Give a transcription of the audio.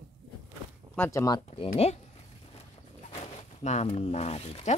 まるちゃん待ってね。まんまるちゃん。